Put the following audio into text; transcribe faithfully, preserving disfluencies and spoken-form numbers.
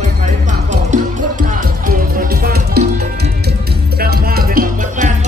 ไขปากบอกคนทางตัวคนบ้าง นำพาไปออกแฟน